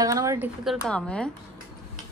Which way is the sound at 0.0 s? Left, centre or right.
Centre.